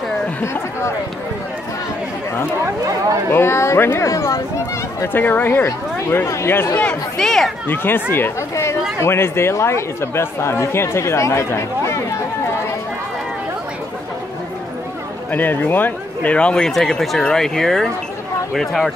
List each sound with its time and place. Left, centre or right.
0.4 s speech: left
3.3 s speech: left
4.1 s speech: left
5.0 s speech: left
6.2 s speech: left
7.2 s speech: centre
7.6 s speech: left
15.3 s speech: left; by 18.9 s centre